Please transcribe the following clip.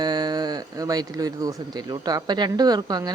വയറ്റിൽ ഒരു ദിവസം ചെല്ലും കേട്ടോ. അപ്പോൾ രണ്ടു പേർക്കും അങ്ങനെ.